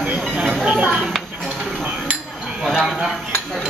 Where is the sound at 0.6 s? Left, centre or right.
Right.